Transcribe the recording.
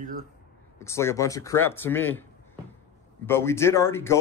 Looks like a bunch of crap to me. But we did already go